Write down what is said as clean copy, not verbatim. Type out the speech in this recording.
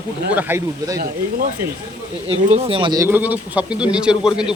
Foot উপরে height উঠবে, তাই তো? হ্যাঁ, এইগুলো সেম। এগুলো সেম আছে, এগুলো কিন্তু সব কিন্তু নিচের উপর কিন্তু।